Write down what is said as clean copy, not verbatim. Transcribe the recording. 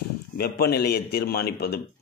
வெப்பநிலையை தீர்மானிப்பது.